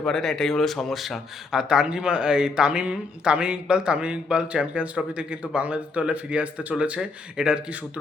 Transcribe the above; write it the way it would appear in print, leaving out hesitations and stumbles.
পারে না, এটাই হলো সমস্যা। আর তানজিমা এই তামিম তামিম ইকবাল চ্যাম্পিয়ন্স ট্রফিতে কিন্তু বাংলাদেশ দলে ফিরে আসতে চলেছে, এটা আর কি সূত্র।